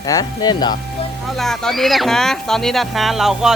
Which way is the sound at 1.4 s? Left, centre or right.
Centre.